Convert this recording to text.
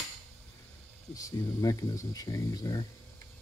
You see the mechanism change there.